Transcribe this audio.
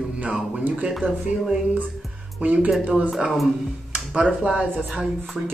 You know, when you get the feelings, when you get those butterflies, that's how you freaking